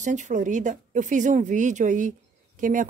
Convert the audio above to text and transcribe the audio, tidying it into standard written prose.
Bastante florida. Eu fiz um vídeo aí, quem me